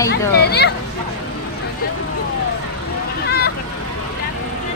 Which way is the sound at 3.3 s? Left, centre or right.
Left.